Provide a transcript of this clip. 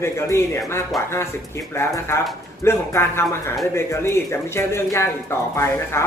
เบเกอรี่เนี่ยมากกว่า 50 คลิปแล้วนะครับ เรื่องของการทำอาหารในเบเกอรี่จะไม่ใช่เรื่องยากอีกต่อไปนะครับ